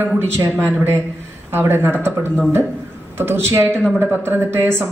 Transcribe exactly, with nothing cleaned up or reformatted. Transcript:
കൂടി ചെയർമാൻ ഇവിടെ അവിടെ നടത്തപ്പെടുന്നുണ്ട്. അപ്പോൾ തീർച്ചയായിട്ടും നമ്മുടെ പത്തനംതിട്ടയെ.